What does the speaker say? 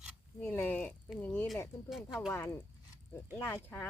นี่แหละเป็นอย่างนี้แหละเพื่อนๆถ้าหว่าน ล่าช้า